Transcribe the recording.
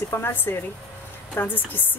C'est pas mal serré. Tandis qu'ici,